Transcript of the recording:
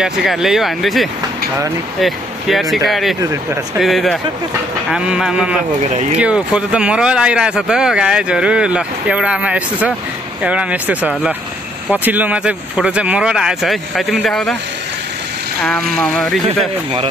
पिआरसी card ल्यायो हामी ऋषि? ए पिआरसी card त्यही त। आमामामा के हो फोटो त मरद आइरहेछ त गाइजहरू। ल एउटामा यस्तो छ, एउटामा यस्तो छ। ल पछिल्लोमा चाहिँ फोटो चाहिँ मरद आएछ है। खै तिमी देखाउ त। आमामा ऋषि त।